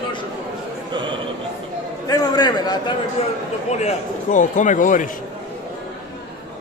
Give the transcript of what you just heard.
Nema vremena, a tamo je bio do pol jedan. O kome govoriš?